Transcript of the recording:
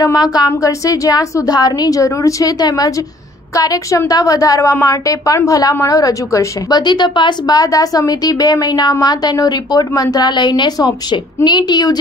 માં કામ કરશે જ્યાં સુધારની જરૂર છે, તેમજ કાર્યક્ષમતા વધારવા માટે પણ ભલામણો રજૂ કરશે. બધી તપાસ બાદ આ સમિતિ 2 મહિનામાં તેનો રિપોર્ટ મંત્રાલયને સોંપશે. NEET UG.